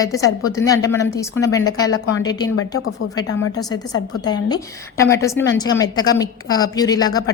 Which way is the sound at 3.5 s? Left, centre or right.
Centre.